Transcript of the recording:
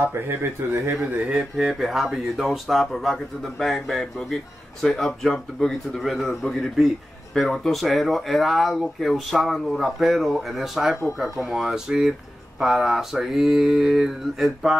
A hip it to the hip, the hip hip, hop it, you don't stop, a rock it to the bang bang boogie. Say up jump the boogie to the rhythm of the boogie to beat. Pero entonces era algo que usaban los raperos en esa época, como decir, para seguir el.